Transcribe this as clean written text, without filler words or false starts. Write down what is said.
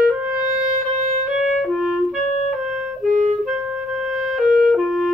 (no speech)